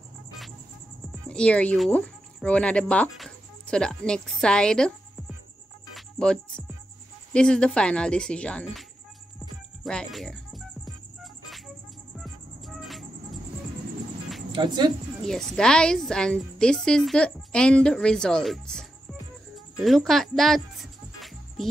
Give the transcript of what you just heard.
Here you round at the back to the next side, but this is the final decision right there. That's it. Yes, guys, and this is the end result. Look at that.